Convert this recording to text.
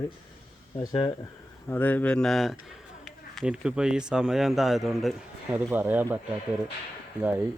പക്ഷേ അത് പിന്നെ എനിക്കിപ്പോൾ ഈ സമയം എന്തായതുകൊണ്ട് അത് പറയാൻ പറ്റാത്തൊരു ഇതായി.